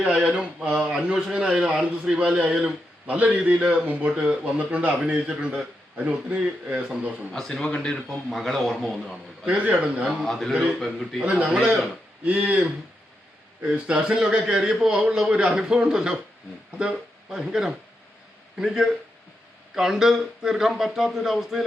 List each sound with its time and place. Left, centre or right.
0.0 s a man's voice: centre
3.2 s a man's voice: centre
7.3 s speech: centre
8.3 s speech: centre
9.5 s a man's voice: centre
10.2 s speech: centre
11.2 s a man's voice: centre
12.2 s a man's voice: centre